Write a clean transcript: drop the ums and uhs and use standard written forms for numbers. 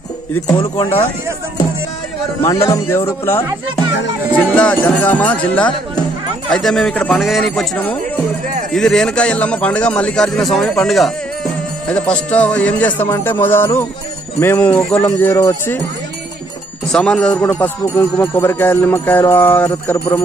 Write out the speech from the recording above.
ఇది కోలుకొండ మండలం, దేవరుప్పుల జిల్లా, జనగామ జిల్లా. అయితే మేము ఇక్కడ పండుగ చేయనీకి వచ్చినాము. ఇది రేణుకా ఎల్లమ్మ పండుగ, మల్లికార్జున స్వామి పండుగ. అయితే ఫస్ట్ ఏం చేస్తామంటే మొదలు మేము ఒగ్గొల్లం చేర వచ్చి సామాన్లు చదువుకుంటాం. పసుపు, కుంకుమ, కొబ్బరికాయలు, నిమ్మకాయలు, కర్పూరం.